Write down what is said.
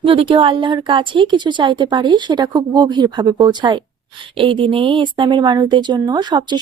যদি কেউ আল্লাহর কাছে কিছু চাইতে পারে, সেটা খুব গভীরভাবে পৌঁছায়। এই দিনে ইসলামের মানুষদের জন্য সবচেয়ে